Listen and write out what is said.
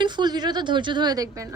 ফুল ভিডিওটা ধৈর্য ধরে দেখবেন।